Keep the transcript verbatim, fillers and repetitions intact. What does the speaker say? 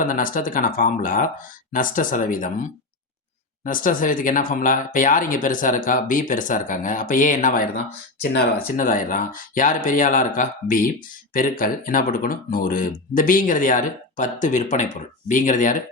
அந்த நஷ்டத்துக்கான ஃபார்முலா நஷ்ட சதவீதம். நஷ்ட சதவீதத்துக்கு என்ன ஃபார்முலா? இப்போ யார் இங்கே பெருசாக இருக்கா? பி பெருசாக இருக்காங்க. அப்போ ஏ என்னவாயிருதான்? சின்ன சின்னதாயிடுறான். யார் பெரிய ஆளாக இருக்கா? பி. பெருக்கல் என்ன போட்டுக்கணும்? நூறு. இந்த பிங்கிறது யார்? பத்து விற்பனை பொருள். பிங்கிறது யார்?